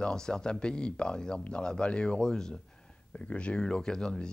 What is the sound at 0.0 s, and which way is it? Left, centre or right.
Speech, centre.